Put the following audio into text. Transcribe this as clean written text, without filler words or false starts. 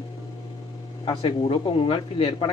Aseguro con un alfiler para